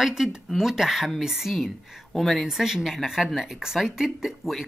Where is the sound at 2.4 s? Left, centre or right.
Centre.